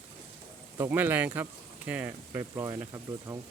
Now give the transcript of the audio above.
ตกไม่แรงครับ แค่ปล่อยๆนะครับ ดูท้อง